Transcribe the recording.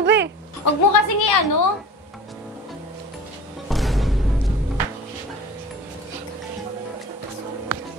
Be. Huwag mo kasing i-ano.